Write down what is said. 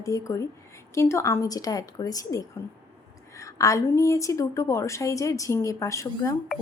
দিয়ে করি, কিন্তু আমি যেটা অ্যাড করেছি দেখুন। আলু নিয়েছি দুটো বড় সাইজের, ঝিঙে 500 গ্রাম।